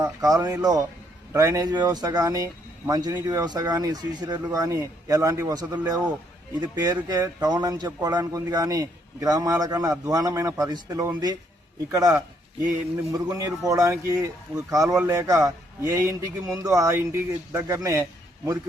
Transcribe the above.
కాలనీలో డ్రైనేజ్ వ్యవస్థ కానీ, మంచినీటి వ్యవస్థ కానీ, సీసీ రోడ్లు కానీ ఎలాంటి వసతులు లేవు. ఇది పేరుకే టౌన్ అని చెప్పుకోవడానికి ఉంది కానీ గ్రామాల కన్నా అధ్వానమైన పరిస్థితిలో ఉంది. ఇక్కడ ఈ మురుగునీరు పోవడానికి కాలువలు లేక ఏ ఇంటికి ముందు ఆ ఇంటికి దగ్గరనే మురికి.